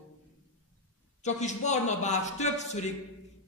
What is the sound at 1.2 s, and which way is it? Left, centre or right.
A man's voice, centre.